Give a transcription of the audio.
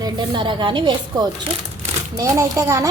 2.5 కానీ వేసుకోవచ్చు. నేనైతే కానీ.